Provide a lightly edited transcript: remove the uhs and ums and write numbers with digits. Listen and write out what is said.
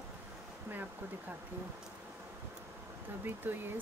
मैं आपको दिखाती हूँ। तभी तो ये।